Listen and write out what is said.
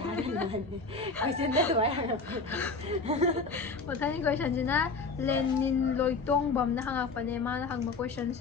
ꯀꯣꯏꯁꯟꯗ ꯑꯗꯨꯃꯥꯏꯅ ꯍꯪꯉꯛꯄ꯫ ꯃꯊꯪꯒꯤ ꯀꯣꯏꯁꯟꯁꯤꯅ ꯂꯦꯅꯤꯟ ꯂꯣꯏꯇꯣꯡꯕꯝꯅ ꯍꯪꯉꯛꯄꯅꯦ꯫ ꯃꯥꯅ ꯍꯪꯕ ꯀꯣꯏꯁꯟꯁꯦ꯫